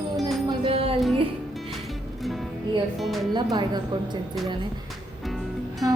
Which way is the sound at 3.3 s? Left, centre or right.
Centre.